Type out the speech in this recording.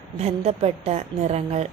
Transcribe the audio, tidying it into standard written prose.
ബന്ധപ്പെട്ട നിറങ്ങൾ.